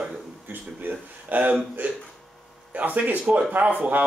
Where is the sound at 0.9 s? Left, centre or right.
Right.